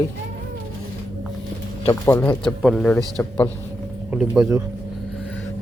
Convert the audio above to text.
ચપ્પલ હે, ચપ્પલ, લેડીઝ ચપ્પલ. ઓલી બાજુ.